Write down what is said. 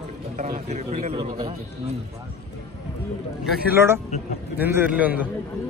ನೋಡು, ನಿಂದು ಇರ್ಲಿ ಒಂದು.